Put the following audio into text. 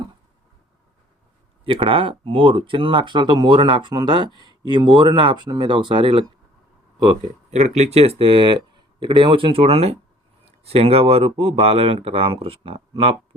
ఇక్కడ మోర్ చిన్న అక్షరాలతో మోర్ అనే ఆప్షన్ ఉందా? ఈ మోర్ అనే ఆప్షన్ మీద ఒకసారి ఇలా ఓకే, ఇక్కడ క్లిక్ చేస్తే ఇక్కడ ఏమొచ్చింది చూడండి. సింగవరపు బాల వెంకట రామకృష్ణ. నా